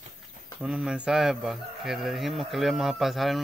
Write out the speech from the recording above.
Unos mensajes, va, que le dijimos que le íbamos a pasar en